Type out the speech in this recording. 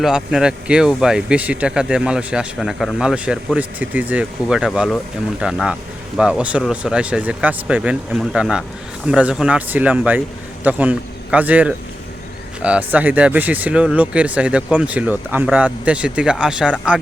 আপনারা কেউ ভাই বেশি টাকা দিয়ে মালয়েশিয়া আসবে না, কারণ মালয়েশিয়ার পরিস্থিতি যে খুব একটা ভালো এমনটা না, বা অসর অসর আইসা যে কাজ পাইবেন এমনটা না। আমরা যখন আসছিলাম ভাই, তখন কাজের চাহিদা বেশি ছিল, লোকের চাহিদা কম ছিল। আমরা দেশে থেকে আসার আগে।